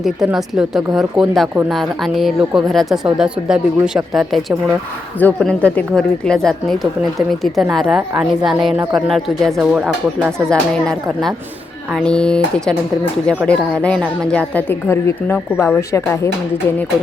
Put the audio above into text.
तिथं नसलो तर घर कोण दाखवणार आणि लोक घराचा सौदासुद्धा बिघडू शकतात. त्याच्यामुळं जोपर्यंत ते घर विकल्या जात नाही तोपर्यंत मी तिथं नारा आणि जाणं येणं करणार तुझ्याजवळ, अकोटला असं जाणं येणार करणार आणि त्याच्यानंतर मी तुझ्याकडे राहायला येणार. म्हणजे आता ते घर विकणं खूप आवश्यक आहे, म्हणजे जेणेकरून.